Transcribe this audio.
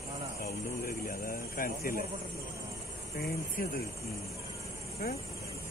Sound കേൾക്കില്ല, അതാ fancy അല്ലേ? ഫാൻസി അത്.